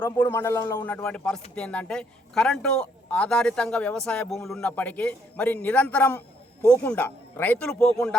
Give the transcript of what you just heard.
గుర్రంపోడు మండలంలో ఉన్నటువంటి పరిస్థితి ఏంటంటే కరెంటు ఆధారితంగా వ్యవసాయ భూములు ఉన్నప్పటికీ మరి నిరంతరం పోకుండా రైతులు పోకుండా.